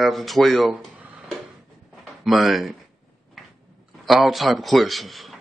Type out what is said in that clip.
2012, man, all type of questions.